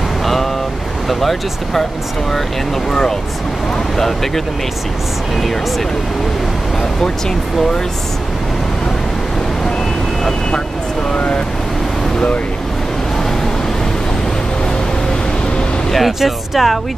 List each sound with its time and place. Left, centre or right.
0.2 s vehicle: centre
1.0 s speech: centre
2.9 s speech: centre
11.1 s speech: left
16.1 s speech: centre